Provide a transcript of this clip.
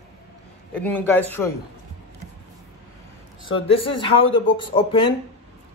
Let me guys show you. So this is how the box open.